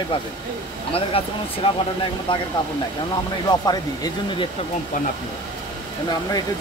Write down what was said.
পাবেন। আমাদের কাছে কোনো ছেঁড়া ফাটা নাই, কোনো দাগের কাপড় নাই, কেননা আমরা এগুলো অফারে দিই, এই জন্য রেটটা কম পান আপনি। কেন আমরা এটা।